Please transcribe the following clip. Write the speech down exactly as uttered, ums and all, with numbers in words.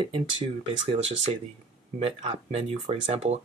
Into basically, let's just say the app menu, for example.